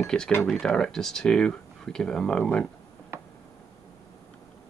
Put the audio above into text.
It's going to redirect us to, if we give it a moment.